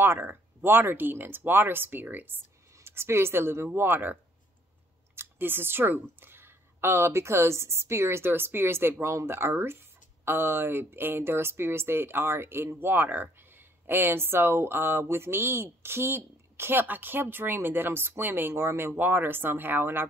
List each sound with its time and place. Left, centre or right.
0.0 s speech: right